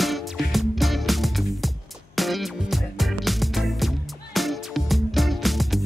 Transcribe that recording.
(no speech)